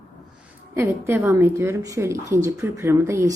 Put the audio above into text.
Evet, devam ediyorum. Şöyle ikinci pırpırımı da yeşil.